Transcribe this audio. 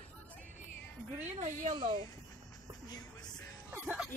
Green or yellow?